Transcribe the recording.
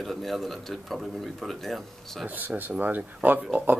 Now than it did probably when we put it down. So that's amazing. I've